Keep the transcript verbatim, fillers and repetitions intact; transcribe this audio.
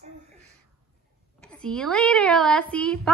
See you later, Alessi. Bye.